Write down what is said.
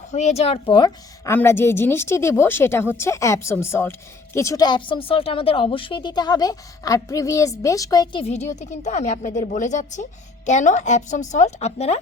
হয়ে যাওয়ার পর আমরা যে জিনিসটি দেব সেটা হচ্ছে এপসম সল্ট। কিছুটা এপসম সল্ট আমাদের অবশ্যই দিতে হবে। আর প্রিভিয়াস বেশ কয়েকটি ভিডিওতে কিন্তু আমি আপনাদের বলে যাচ্ছি কেন এপসম সল্ট আপনারা